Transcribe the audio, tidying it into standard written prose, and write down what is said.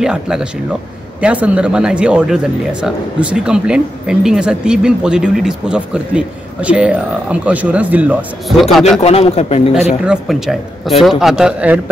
8 लाख आशिल्लो. त्या संदर्भान आयज ही ऑर्डर जाल्ली आसा. दुसरी कंप्लेंट पेंडींग आसा, ती बीन positively dispose of करतली अशें आमकां अश्योरन्स दिल्लो आसा. सो कंप्लेन कोणा मुखार pending? Director of panchayat. So आता एट.